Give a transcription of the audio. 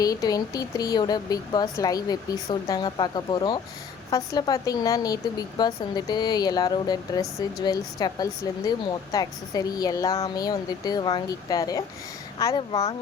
டே 23யோட Bigg Boss live episode தாங்க பார்க்க போகிறோம். ஃபஸ்ட்டில் பார்த்தீங்கன்னா நேற்று பிக் பாஸ் வந்துட்டு எல்லாரோட ட்ரெஸ்ஸு, ஜுவல்ஸ், செப்பல்ஸ்லேருந்து மொத்த அக்சசரி எல்லாமே வந்துட்டு வாங்கிக்கிட்டாரு. அதை.